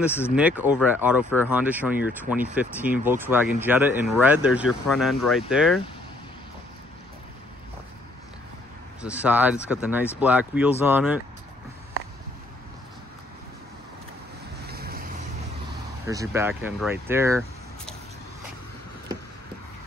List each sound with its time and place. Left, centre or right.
0.0 s speech: centre
9.0 s speech: centre
14.7 s boat: right
16.1 s speech: centre